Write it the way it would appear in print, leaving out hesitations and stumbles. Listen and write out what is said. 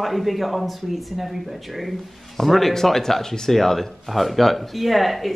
Slightly bigger en suites in every bedroom. I'm really excited to actually see how it goes. Yeah,